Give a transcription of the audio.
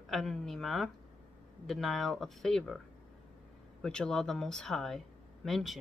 An-Ni'mah, denial of favor, which Allah the Most High mentioned.